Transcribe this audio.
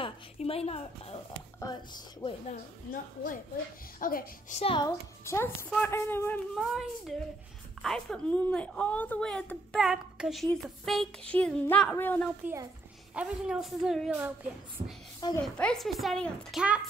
You might not, wait, no, wait. Okay, so, just for a reminder, I put Moonlight all the way at the back because she's a fake. She is not real in LPS. Everything else is a real LPS. Okay, first we're starting off with cats.